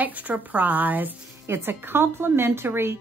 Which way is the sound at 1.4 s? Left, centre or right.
Right.